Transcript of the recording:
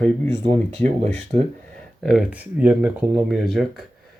Kaybı %12'ye ulaştı. Evet, yerine konulamayacak.